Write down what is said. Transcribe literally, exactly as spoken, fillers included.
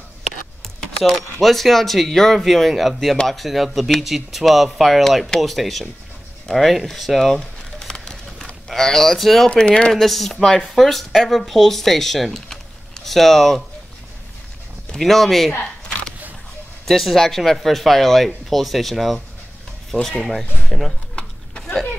So let's get on to your viewing of the unboxing of the B G twelve Firelight Pull Station. Alright, so alright, let's it open here, and this is my first ever pull station. So if you know me, this is actually my first Firelight pull station. I'll full screen my camera.